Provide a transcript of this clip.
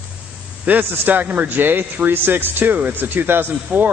This is stock number J362. It's a 2004